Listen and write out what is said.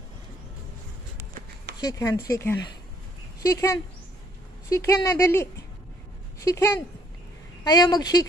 Shake hand, shake hand. Shake hand. Shake hand na dali. Shake hand. Ayaw mag-shake.